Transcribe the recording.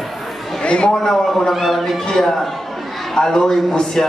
Nimeona unamlalamikia Aloi kuhusiana.